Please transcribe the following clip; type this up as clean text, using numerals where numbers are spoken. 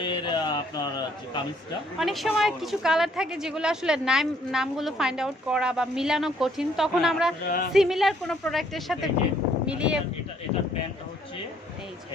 আপনার যে কামিজটা, অনেক সময় কিছু কালার থাকে যেগুলো আসলে নামগুলো ফাইন্ড আউট করা বা মিলানো কঠিন, তখন আমরা সিমিলার কোনো প্রোডাক্টের সাথে মিলিয়ে এটার প্যান্টটা হচ্ছে এই যে।